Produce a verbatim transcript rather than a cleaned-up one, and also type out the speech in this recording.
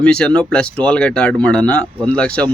Commission plus toll gate add ಮಾಡೋಣ. ಒಂದು ಲಕ್ಷ.